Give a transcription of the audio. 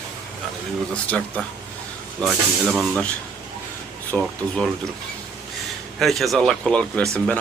Yani biz burada sıcakta, lakin elemanlar soğukta, zor bir durum. Herkese Allah kolaylık versin. Ben